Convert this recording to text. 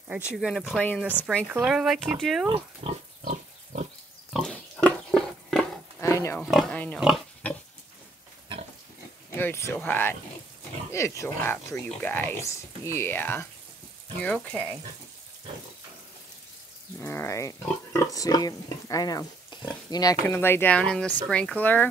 Aren't you going to play in the sprinkler like you do? I know, I know. It's so hot. It's so hot for you guys. Yeah. You're okay. All right. So you, I know. You're not going to lay down in the sprinkler?